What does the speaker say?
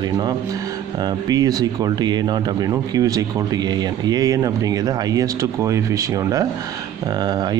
அப்படின்னா P is equal to A naught அப்படின்னும் Q is equal to AN. AN அப்படிங்கிறது highest கோஎஃபிஷியண்ட்டை.